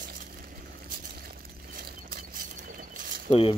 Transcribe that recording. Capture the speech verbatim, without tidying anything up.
So you have